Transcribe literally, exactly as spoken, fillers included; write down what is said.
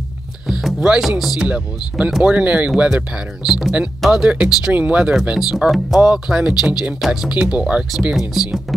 Rising sea levels, unordinary weather patterns, and other extreme weather events are all climate change impacts people are experiencing.